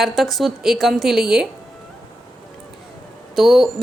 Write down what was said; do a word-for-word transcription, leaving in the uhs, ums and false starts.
કારતક સુદ એકમથી લઈએ તો.